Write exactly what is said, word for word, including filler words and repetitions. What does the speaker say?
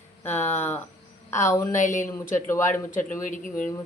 ఆ ఉన్నాయి లేని ముచ్చట్లు, వాడి ముచ్చట్లు వీడికి, వీడి.